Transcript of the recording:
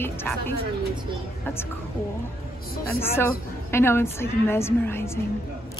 Taffy. That's cool. That is so, I know, it's like mesmerizing.